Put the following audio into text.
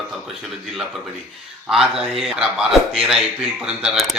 तालुका सेलू, जिल्हा परभणी. आज आहे 11, 12, 13 एप्रिलपर्यंत राज्यात.